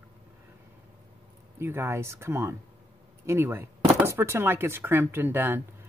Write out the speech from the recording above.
You guys, come on. Anyway, let's pretend like it's crimped and done.